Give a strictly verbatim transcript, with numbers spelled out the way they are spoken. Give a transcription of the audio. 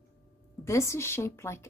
This is shaped like